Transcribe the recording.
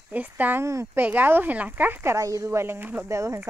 Están pegados en la cáscara y duelen más los dedos.